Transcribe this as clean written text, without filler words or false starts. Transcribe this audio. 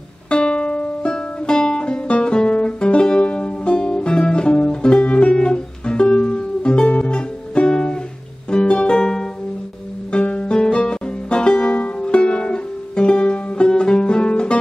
(no speech)